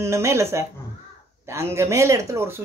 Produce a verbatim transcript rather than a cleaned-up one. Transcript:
ஒன்றுமே இல்லை சார். அங்கே மேல இடத்துல ஒரு.